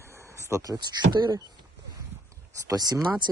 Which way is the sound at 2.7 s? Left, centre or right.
Right.